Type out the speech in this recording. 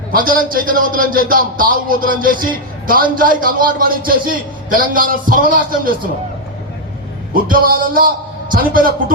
ప్రజలను చైతన్యవంతులను చేద్దాం. తాగుబోతులను చేసి గాంజాయికి అలవాటు పడి చేసి తెలంగాణ సర్వనాశనం చేస్తున్నారు. ఉద్యమాలల్లో చనిపోయిన కుటుంబ.